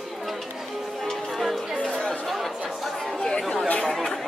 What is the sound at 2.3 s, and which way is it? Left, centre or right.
Chatter, centre.